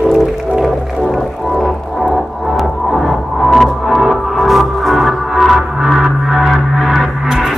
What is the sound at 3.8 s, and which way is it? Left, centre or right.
Music, centre.